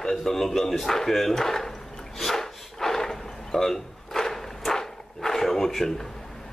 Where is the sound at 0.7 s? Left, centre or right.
Centre.